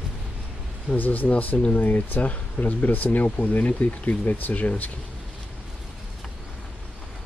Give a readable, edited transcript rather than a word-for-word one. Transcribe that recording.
За изнасяне на яйца. Разбира се, не оплодени, тъй като и двете са женски.